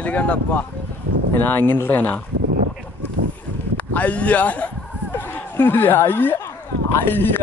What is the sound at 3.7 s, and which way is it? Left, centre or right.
Speech, left.